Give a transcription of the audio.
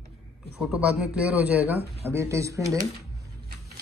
तो फोटो बाद में क्लियर हो जाएगा। अभी ये टेस्ट प्रिंट है।